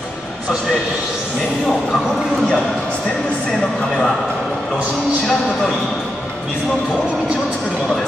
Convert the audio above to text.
そして燃料を囲むようにあるステンレス製の壁は炉心シュラウドといい、水の通り道を作るものです。